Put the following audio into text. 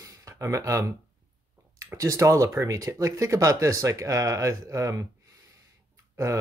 Just all the permutation. Like, think about this. Like,